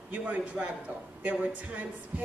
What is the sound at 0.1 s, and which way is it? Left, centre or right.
Speech, right.